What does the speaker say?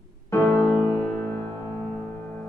(no speech)